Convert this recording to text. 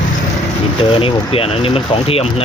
อินเตอร์นี้ผมเปลี่ยนอันนี้มันของเทียมนะ